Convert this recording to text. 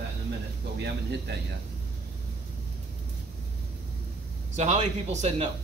That in a minute, but we haven't hit that yet. So how many people said no?